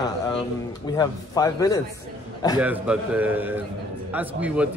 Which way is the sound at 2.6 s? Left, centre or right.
Centre.